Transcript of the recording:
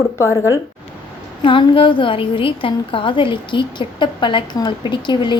கொடுப்பார்கள். நான்காவது அறிகுறி, தன் காதலிக்கு கெட்ட பழக்கங்கள் பிடிக்கவில்லை.